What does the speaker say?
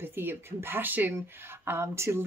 of compassion, to